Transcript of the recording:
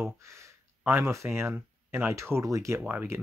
I'm a fan, and I totally get why we get